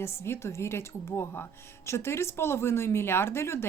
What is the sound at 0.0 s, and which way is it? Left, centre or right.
Speech, left.